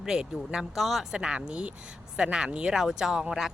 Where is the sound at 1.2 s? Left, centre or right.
Centre.